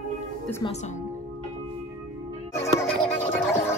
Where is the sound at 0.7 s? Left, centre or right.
Left.